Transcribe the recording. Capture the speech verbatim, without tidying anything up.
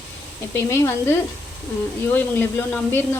எப்பயுமே வந்து ஐயோ இவங்களை இவ்வளோ நம்பியிருந்தோம்.